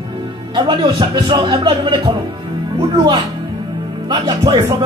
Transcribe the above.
Awurade ɔhyɛ mesrɛ ɛberɛ a nnwom ne kɔ no, woduru a na de ato ayeforo.